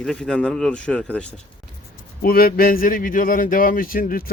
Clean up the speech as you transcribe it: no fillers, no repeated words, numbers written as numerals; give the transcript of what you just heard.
Fidanlarımız oluşuyor arkadaşlar. Bu ve benzeri videoların devamı için lütfen.